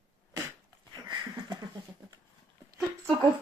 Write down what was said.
Fuck off.